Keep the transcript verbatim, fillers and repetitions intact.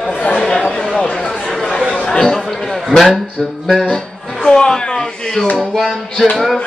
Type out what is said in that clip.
Man to man, Go on, Moses. So unjust.